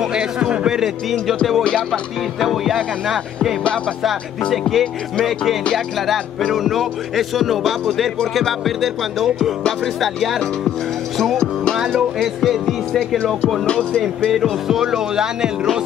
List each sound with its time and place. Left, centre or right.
0.1 s a man's voice: right
1.2 s music: centre
4.5 s music: centre
6.5 s music: centre
14.3 s music: centre